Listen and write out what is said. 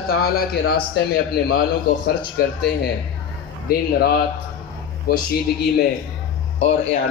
ताला के रास्ते में अपने मालों को खर्च करते हैं, दिन रात पोशीदगी में और।